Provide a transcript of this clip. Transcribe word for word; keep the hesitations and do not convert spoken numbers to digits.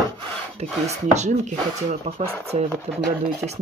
Такие снежинки. Хотела похвастаться, я в этом году эти